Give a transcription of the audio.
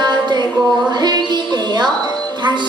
되고 흙이 되어 다시.